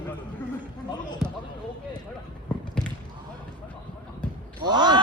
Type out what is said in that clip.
아.